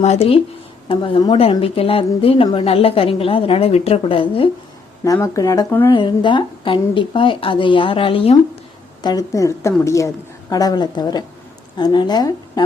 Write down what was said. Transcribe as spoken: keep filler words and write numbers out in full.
மாதிரி நம்ம அந்த மூட நம்பிக்கையெல்லாம் இருந்து நம்ம நல்ல காரியங்களாம் அதனால் விட்டுறக்கூடாது. நமக்கு நடக்கணும்னு இருந்தால் கண்டிப்பாக அதை யாராலையும் தடுத்து நிறுத்த முடியாது, கடவுளை தவிர. அதனால்.